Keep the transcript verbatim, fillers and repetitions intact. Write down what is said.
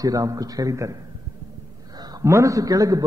ಶ್ರೀರಾಮಕೃಷ್ಣ ಹೇಳಿದ್ದಾರೆ. ಮನಸ್ಸು ಕೆಳಗೆ.